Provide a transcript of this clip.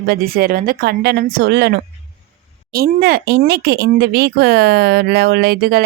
Sir வந்து கண்டனம் சொல்லணும். இன்னைக்கு இந்த வீக்கில் உள்ள இதுகள்.